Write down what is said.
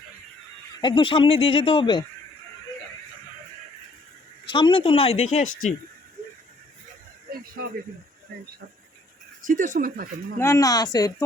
একদম সামনে দিয়ে যেতে হবে। সামনে তো নাই, দেখে আসছি। এই সব এগুলো, এই সব। শীতের সময় থাকে। না না, আছে তো।